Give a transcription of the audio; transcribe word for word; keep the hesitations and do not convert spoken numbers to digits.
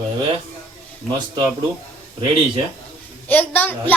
હવે મસ્ત આપણું રેડી છે. એકદમ.